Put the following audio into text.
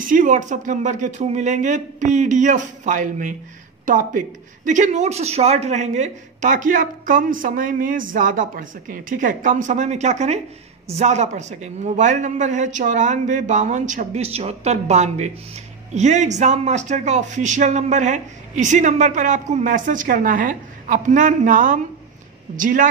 इसी WhatsApp number के through मिलेंगे PDF file में। टॉपिक देखिए, नोट्स शॉर्ट रहेंगे ताकि आप कम समय में ज़्यादा पढ़ सकें, ठीक है। कम समय में क्या करें, ज़्यादा पढ़ सकें। मोबाइल नंबर है 9452267492। ये एग्ज़ाम मास्टर का ऑफिशियल नंबर है। इसी नंबर पर आपको मैसेज करना है, अपना नाम, जिला।